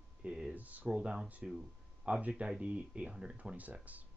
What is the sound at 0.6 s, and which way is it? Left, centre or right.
Speech, right.